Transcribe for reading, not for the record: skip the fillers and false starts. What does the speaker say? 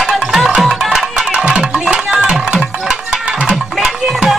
வந்த போதானே நீயா.